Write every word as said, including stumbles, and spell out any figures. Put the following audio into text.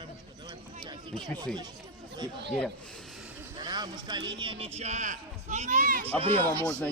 Не спеши. Геря. Рамушка, линия мяча. Линия мяча. Обрева можно.